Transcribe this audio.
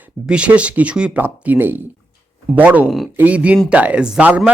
বিশেষ কিছুই প্রাপ্তি নেই। বরং এই দিনটায় জার্মান।